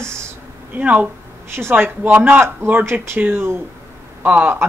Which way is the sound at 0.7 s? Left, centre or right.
Right.